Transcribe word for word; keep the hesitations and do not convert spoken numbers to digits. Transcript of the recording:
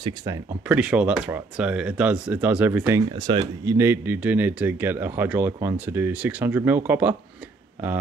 sixteen. I'm pretty sure that's right. So it does it does everything. So you need you do need to get a hydraulic one to do six hundred mil copper.